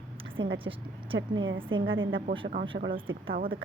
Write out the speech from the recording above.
ಶೇಂಗಾ ಚಟ್ನಿ, ಶೇಂಗಾದಿಂದ ಪೋಷಕಾಂಶಗಳು ಸಿಗ್ತಾವೆ. ಅದಕ್ಕೆ.